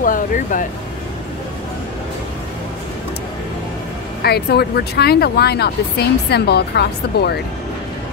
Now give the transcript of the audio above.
Louder, but. All right, so we're trying to line up the same symbol across the board.